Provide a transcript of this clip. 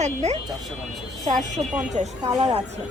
থাকবে 450। 450, কালার আছে।